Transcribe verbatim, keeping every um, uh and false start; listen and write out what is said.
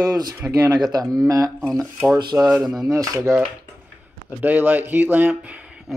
Again, I got that mat on that far side, and then this, I got a daylight heat lamp.